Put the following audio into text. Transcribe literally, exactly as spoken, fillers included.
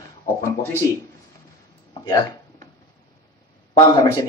Open posisi. Ya. Paham sampai sini?